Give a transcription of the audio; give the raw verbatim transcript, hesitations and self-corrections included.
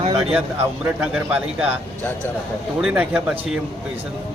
નડિયાદ આ ઉમરેઠ નગરપાલિકા તોડી નાખ્યા પછી.